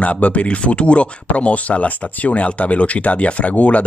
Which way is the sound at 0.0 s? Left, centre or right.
Left.